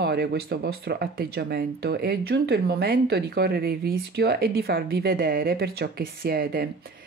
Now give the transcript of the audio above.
Questo vostro atteggiamento. È giunto il momento di correre il rischio e di farvi vedere per ciò che siete.